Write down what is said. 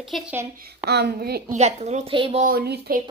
Kitchen. You got the little table, newspaper.